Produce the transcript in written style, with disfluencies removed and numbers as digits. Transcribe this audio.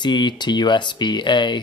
to USB-A.